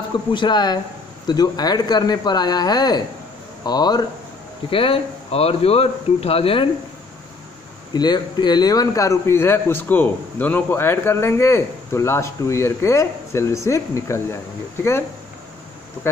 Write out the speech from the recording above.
आपको पूछ रहा है, तो जो ऐड करने पर आया है और ठीक है, और जो 2011 का रुपीज़ है उसको दोनों को ऐड कर लेंगे तो लास्ट 2 ईयर के सेल रिसिप्ट निकल जाएंगे, ठीक है। तो।